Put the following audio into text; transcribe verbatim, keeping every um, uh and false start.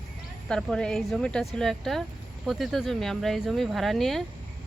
তারপরে এই জমিটা ছিল একটা পতিত জমি, আমরা এই জমি ভাড়া নিয়ে।